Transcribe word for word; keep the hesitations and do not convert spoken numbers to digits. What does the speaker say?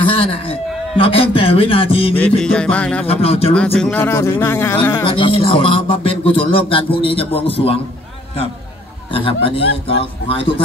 ห้านะ นับตั้งแต่วินาทีนี้เป็นต้นไปนะครับเราจะร่วมสนุกกันบนเวที วันนี้เรามาบำเพ็ญกุศลร่วมกันพรุ่งนี้จะบวงสรวง ครับ นะครับวันนี้ก็ขอให้ทุกท่าน